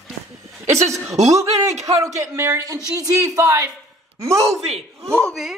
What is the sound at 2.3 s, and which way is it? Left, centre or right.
Speech, right.